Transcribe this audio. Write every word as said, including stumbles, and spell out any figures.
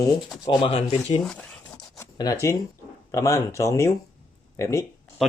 หมูก็มาหั่นเป็นชิ้น ขนาดชิ้นประมาณ สอง นิ้ว แบบนี้ตอน